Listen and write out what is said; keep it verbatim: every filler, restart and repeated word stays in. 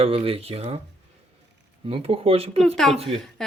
Великі, га? Ну, похоже по, Ну, там по цві-